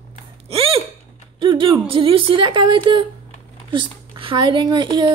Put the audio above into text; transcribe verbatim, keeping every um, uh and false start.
Eh! Dude, dude, did you see that guy right there? Just hiding right here.